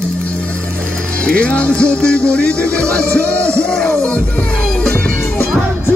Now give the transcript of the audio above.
양손 들고 리듬에 맞춰서.